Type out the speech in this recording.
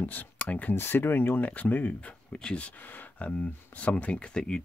And considering your next move, which is something that you